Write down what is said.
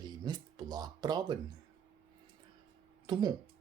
Рівність була правильною. Тому